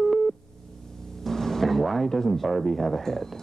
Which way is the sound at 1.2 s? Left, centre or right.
Centre.